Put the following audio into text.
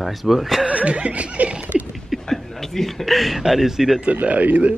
Nice book. I did not see that. I didn't see that till now either.